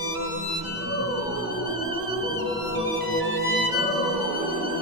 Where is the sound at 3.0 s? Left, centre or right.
Left.